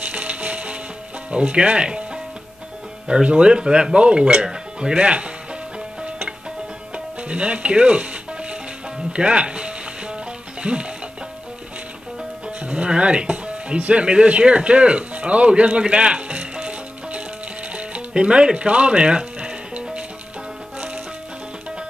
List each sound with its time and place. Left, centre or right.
0.0 s music: right
1.3 s speech: right
3.1 s speech: right
4.5 s music: centre
4.9 s music: right
12.5 s speech: right
17.7 s music: right